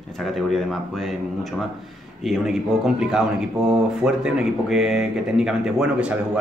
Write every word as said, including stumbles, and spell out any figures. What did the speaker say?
En esta categoría además, pues mucho más. Y es un equipo complicado, un equipo fuerte, un equipo que, que técnicamente es bueno, que sabe jugar.